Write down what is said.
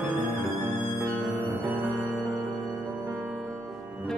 (no speech)